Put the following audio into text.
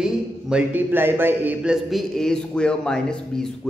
Multiply by a plus b, a square minus b square.